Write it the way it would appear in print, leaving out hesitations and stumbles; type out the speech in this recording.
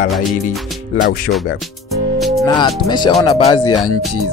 Hili la ushoga. Na tumeshaona baadhi ya nchi.